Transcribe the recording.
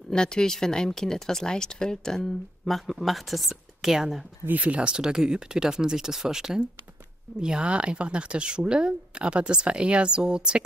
Natürlich, wenn einem Kind etwas leicht fällt, dann macht es gerne. Wie viel hast du da geübt? Wie darf man sich das vorstellen? Ja, einfach nach der Schule, aber das war eher so.